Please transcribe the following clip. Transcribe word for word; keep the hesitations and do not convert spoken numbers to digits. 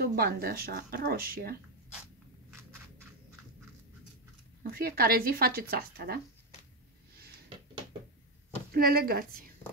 O bandă așa roșie. În fiecare zi faceți asta, da? Le legați.